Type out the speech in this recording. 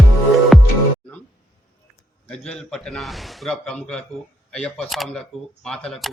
గజ్వేల్ పట్టణ పుర ప్రముఖులకు, అయ్యప్ప స్వాములకు, మాతలకు.